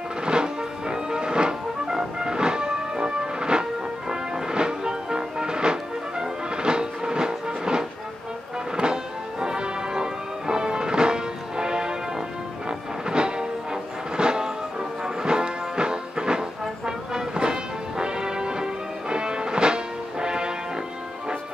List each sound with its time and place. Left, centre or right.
0.2 s music: right